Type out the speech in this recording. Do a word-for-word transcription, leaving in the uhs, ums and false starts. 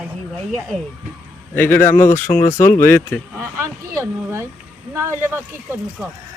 ভাইয়া এই। এইগুলো আমাকে সঙ্গে চলবে এতে। আর কি জানো ভাই, না হলে বা কি করবো কও?